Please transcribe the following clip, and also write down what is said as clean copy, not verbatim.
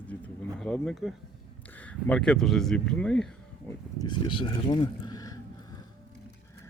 Діти в винограднику. Маркет уже зібраний. Ой, тут якісь є ще грони.